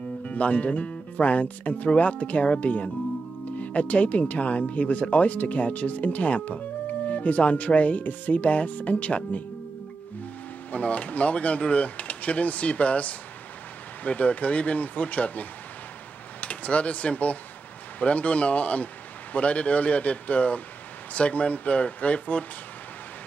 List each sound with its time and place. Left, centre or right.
0.2 s speech: left
10.7 s speech: left